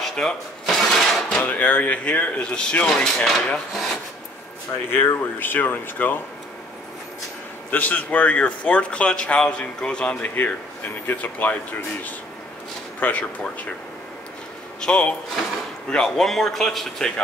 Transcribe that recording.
Up. Another area here is a seal ring area. Right here where your seal rings go. This is where your fourth clutch housing goes onto here, and it gets applied through these pressure ports here. So we got one more clutch to take out.